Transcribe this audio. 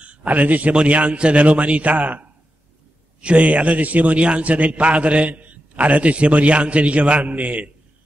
Alla testimonianza dell'umanità, cioè alla testimonianza del Padre, alla testimonianza di Giovanni.